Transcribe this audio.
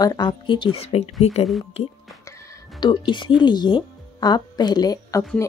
और आपकी रिस्पेक्ट भी करेंगे। तो इसीलिए आप पहले अपने